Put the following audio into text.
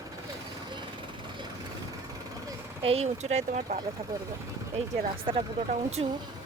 এই উঁচুটাই তোমার পা ব্যথা করবে। এই যে রাস্তাটা পুরোটা উঁচু।